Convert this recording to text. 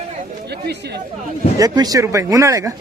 2100 रुपये. उन्हाळा आहे का?